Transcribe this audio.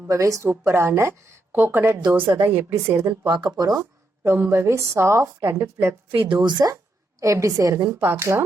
ரொம்பவே சூப்பரான கோகோனட் தோசை தான் எப்படி செய்கிறதுன்னு பார்க்க போகிறோம். ரொம்பவே soft and fluffy dosa எப்படி செய்கிறதுன்னு பார்க்கலாம்.